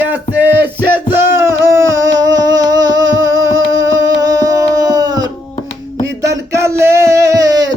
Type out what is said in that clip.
আছে সেজন নিদান কালে।